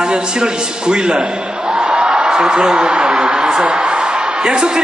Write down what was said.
7월 29일 날 제가 돌아오는 날이거든요. 그래서 약속드립니다.